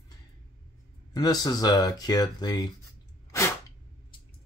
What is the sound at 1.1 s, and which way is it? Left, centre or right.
Speech, centre.